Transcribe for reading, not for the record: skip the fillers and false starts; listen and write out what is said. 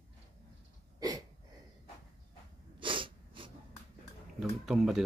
Tumba.